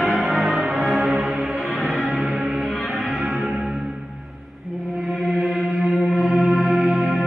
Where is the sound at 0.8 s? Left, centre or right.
Centre.